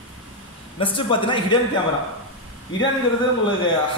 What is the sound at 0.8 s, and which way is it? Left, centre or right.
Speech, centre.